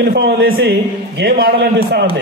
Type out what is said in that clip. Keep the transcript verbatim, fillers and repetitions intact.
Uniform వదిలేసి game ఆడాలనిపిస్తా ఉంది.